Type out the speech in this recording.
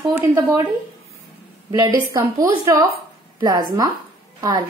In the body. Blood is composed of plasma,